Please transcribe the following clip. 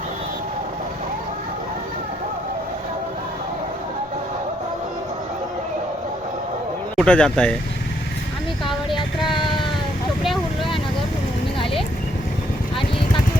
कुठं जात आहे? आम्ही कावड यात्रा चोपड्याहून लोह्यानगर निघाले आणि काकी.